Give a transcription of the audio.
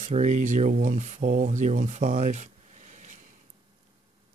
3, 0, 1, 4, 0, 1, 5.